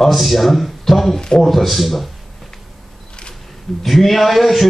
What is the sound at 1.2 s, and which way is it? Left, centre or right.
Speech, left.